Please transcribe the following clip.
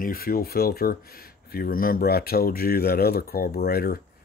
New fuel filter. If you remember, I told you that other carburetor.